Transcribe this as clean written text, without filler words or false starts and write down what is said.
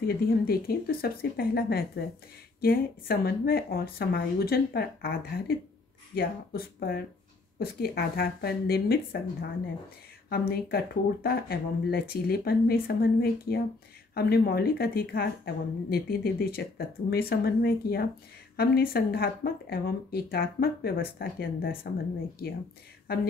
यदि हम देखें तो सबसे पहला महत्व है, यह समन्वय और समायोजन पर आधारित या उसके आधार पर निर्मित संविधान है। हमने कठोरता एवं लचीलेपन में समन्वय किया, हमने मौलिक अधिकार एवं नीति निर्देशक तत्व में समन्वय किया, हमने संघात्मक एवं एकात्मक व्यवस्था के अंदर समन्वय किया, हमने।